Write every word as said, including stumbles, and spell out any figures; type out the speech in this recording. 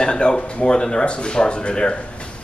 Stand out more than the rest of the cars that are there.